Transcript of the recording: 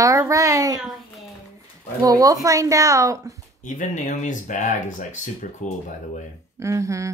All right. Well, we'll find out. Even Naomi's bag is like super cool, by the way. Mm-hmm.